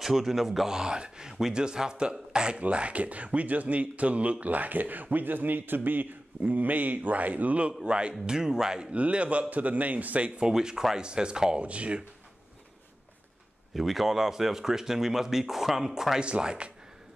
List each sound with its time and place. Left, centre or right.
0.0 s speech: centre
0.7 s speech: right
2.6 s a man's voice: right; by 8.8 s centre
8.9 s a man's voice: right
10.4 s speech: centre
11.6 s a man's voice: right
13.7 s speech: centre
16.2 s speech: right